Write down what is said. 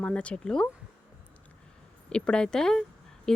చెట్లు. ఇప్పుడైతే.